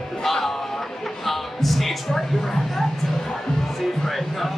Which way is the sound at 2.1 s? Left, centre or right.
Centre.